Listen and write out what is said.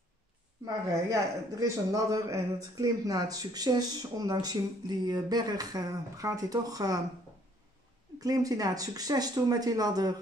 Maar ja, er is een ladder en het klimt naar het succes. Ondanks die berg gaat hij toch, klimt hij naar het succes toe met die ladder.